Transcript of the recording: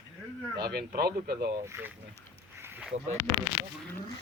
Та він правду казав, а то не. Що то я казав?